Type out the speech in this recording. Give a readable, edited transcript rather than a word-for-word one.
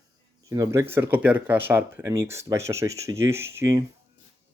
Dzień dobry, kserokopiarka Sharp MX2630.